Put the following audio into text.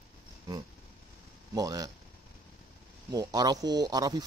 うん。まあね、もうアラフォー、アラフィフ。